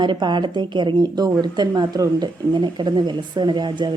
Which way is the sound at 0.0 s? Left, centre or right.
Right.